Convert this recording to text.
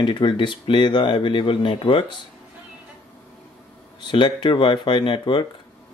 And it will display the available networks. Select your Wi-Fi network.